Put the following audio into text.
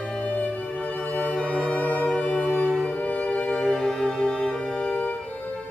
(no speech)